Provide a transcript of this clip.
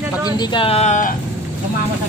Pag hindi ka sumama sa